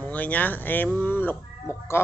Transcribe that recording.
Mọi người nhá, em lục một con.